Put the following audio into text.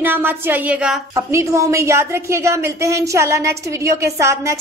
ना मत जाइएगा। अपनी दुआओं में याद रखिएगा। मिलते हैं इंशाल्लाह नेक्स्ट वीडियो के साथ। नेक्स्ट।